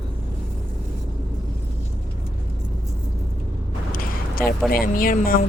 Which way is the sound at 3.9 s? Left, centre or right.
Left.